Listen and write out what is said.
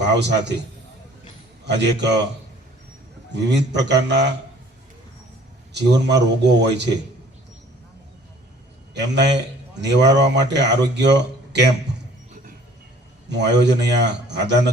ભાવ સાથે આજે એક વિવિધ પ્રકારના જીવનમાં રોગો હોય છે, એમને નિવારવા માટે આરોગ્ય કેમ્પનું આયોજન અહીંયા હાદાનગર.